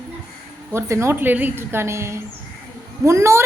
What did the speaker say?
ஒருத்தர் நோட்டில் எழுதிட்டு இருக்கானே. 300.